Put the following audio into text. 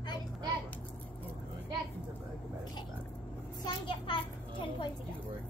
Dad. Oh, really? Dad. Okay. So I get 5, 10 points again.